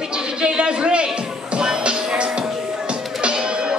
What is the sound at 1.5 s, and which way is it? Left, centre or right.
Music, right.